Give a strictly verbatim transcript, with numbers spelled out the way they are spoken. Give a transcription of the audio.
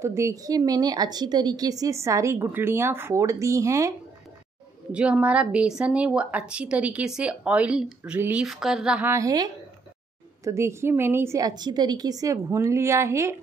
तो देखिए मैंने अच्छी तरीके से सारी गुठलियाँ फोड़ दी हैं। जो हमारा बेसन है वो अच्छी तरीके से ऑयल रिलीफ कर रहा है। तो देखिए मैंने इसे अच्छी तरीके से भून लिया है।